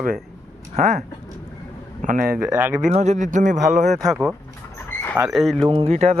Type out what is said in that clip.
হ্যাঁ, মানে একদিনও যদি তুমি ভালো হয়ে থাকো, আর এই লুঙ্গিটা।